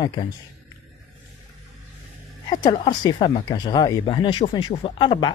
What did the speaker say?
ما كانش، حتى الأرصفة ما كانش، غائبة. هنا نشوف أربع.